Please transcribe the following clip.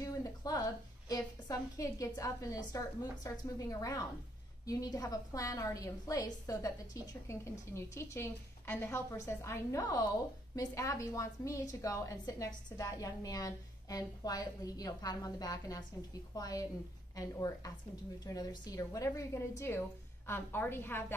Do in the club if some kid gets up and then starts moving around? You need to have a plan already in place so that the teacher can continue teaching and the helper says, I know Miss Abby wants me to go and sit next to that young man and quietly, pat him on the back and ask him to be quiet and or ask him to move to another seat or whatever you're going to do. Already have that.